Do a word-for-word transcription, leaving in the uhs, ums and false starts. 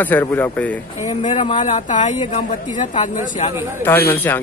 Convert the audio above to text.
शहर पूजा आपका ये? ये मेरा माल आता है, ये गांव बत्ती से ताजमहल से आगे। ताजमहल से आगे।